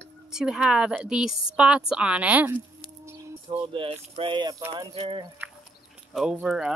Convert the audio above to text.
To have these spots on it. Told to spray up under, over,